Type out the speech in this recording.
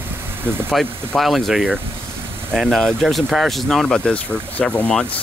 Because the pilings are here. And Jefferson Parish has known about this for several months.